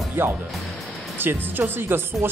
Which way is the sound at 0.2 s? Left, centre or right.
Right.